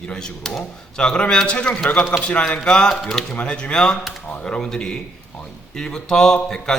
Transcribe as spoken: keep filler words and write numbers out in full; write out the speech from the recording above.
이런 식으로. 자, 그러면 최종 결과값이라니까 이렇게만 해주면 어, 여러분들이 어, 일부터 백까지.